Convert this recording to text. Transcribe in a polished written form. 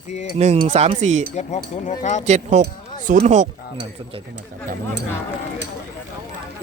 134 7606ครับ 7606นั่นสนใจเข้ามาสอบถามมันนี้นะ